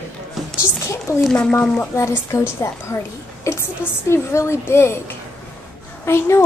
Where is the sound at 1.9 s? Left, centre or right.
Left.